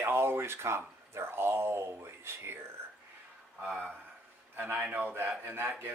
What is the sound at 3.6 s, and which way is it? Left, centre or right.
Speech, centre.